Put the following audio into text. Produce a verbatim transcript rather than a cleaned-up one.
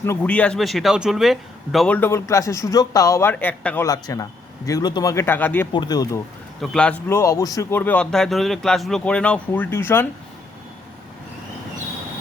ঘুরিয়ে আসবে সেটাও চলবে। ডবল ডবল ক্লাসের সুযোগ, তাও আবার এক টাকাও লাগছে না, যেগুলো তোমাকে টাকা দিয়ে পড়তে হতো। তো ক্লাসগুলো অবশ্যই করবে, অধ্যায় ধরে ধরে ক্লাসগুলো করে নাও, ফুল টিউশন।